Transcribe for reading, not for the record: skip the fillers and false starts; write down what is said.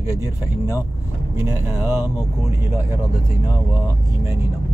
أكادير فإن بناءها موكول إلى إرادتنا وإيماننا.